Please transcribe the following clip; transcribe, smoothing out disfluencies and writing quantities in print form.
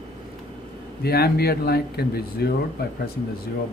The ambient light can be zeroed by pressing the zero